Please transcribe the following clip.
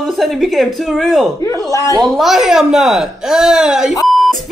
Of a sudden it became too real. You're lying. Wallahi, I'm not. You.